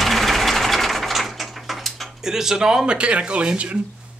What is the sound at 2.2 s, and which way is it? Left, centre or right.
Speech, centre.